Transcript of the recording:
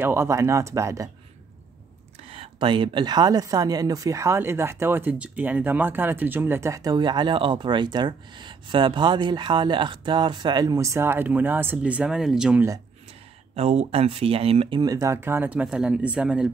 أو أضع not بعده. طيب، الحالة الثانية أنه في حال إذا احتوت، يعني إذا ما كانت الجملة تحتوي على operator، فبهذه الحالة أختار فعل مساعد مناسب لزمن الجملة أو أنفي. يعني إذا كانت مثلا زمن.